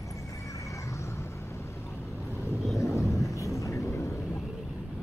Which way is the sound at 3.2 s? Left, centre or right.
Left.